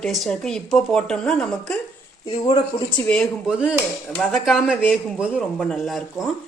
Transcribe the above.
டேஸ்ட்டாக இருக்குது. இப்போ போட்டோம்னா நமக்கு இது கூட பிடிச்சி வேகும்போது, வதக்காமல் வேகும்போது ரொம்ப நல்லாயிருக்கும்.